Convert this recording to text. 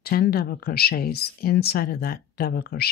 10 double crochets inside of that double crochet.